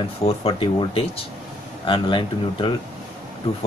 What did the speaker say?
440 voltage and line to neutral 240.